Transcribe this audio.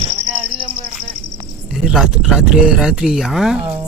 రాత్రి రాత్రి రాత్రి.